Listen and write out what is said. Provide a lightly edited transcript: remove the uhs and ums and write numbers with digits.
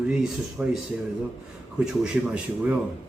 있을 수가 있어요. 그래서 그거 조심하시고요.